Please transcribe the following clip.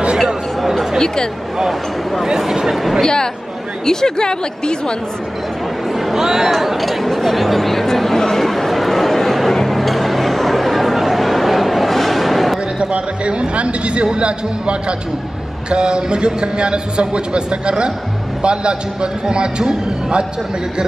You can. Yeah. You should grab like these ones. እግዚአብሔር የተባረከ ይሁን። አንድ ጊዜ ሁላችሁም እባካችሁ ከምግብ ከሚያነሱ ሰዎች በስተቀረ ባላችሁበት ቆማችሁ አጭር ንግግር።